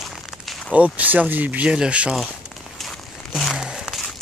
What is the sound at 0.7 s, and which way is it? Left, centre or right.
Speech, right.